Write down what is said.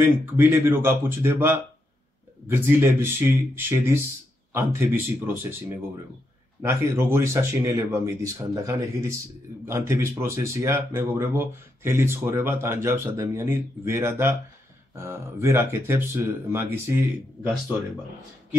ჩვენ კბილები რო გაფუჭდება, გრძილებში შედის ანთებისი პროცესი, მეგობრებო. ნახე როგორი საშინელება მიდის ხანდახან, ეგეთი ანთების პროცესია, მეგობრებო, მთელი ცხოვრება ტანჯავს ადამიანი ვერა და ვერ აკეთებს მაგისი გასწორება.